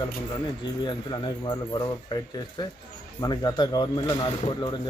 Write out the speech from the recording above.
సంకల్పంతో జీవీఎంసీలు అనేక మార్లు గొడవ ఫైట్ చేస్తే మనకి గత గవర్నమెంట్లో 4 కోట్లు ఇవ్వడం.